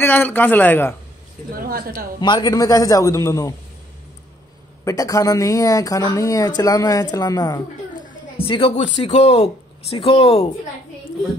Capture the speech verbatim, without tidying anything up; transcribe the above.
कहाँ से लाएगा? मार्केट में कैसे जाओगे तुम दोनों? बेटा खाना नहीं है, खाना नहीं है, चलाना है, चलाना। सीखो कुछ, सीखो सीखो।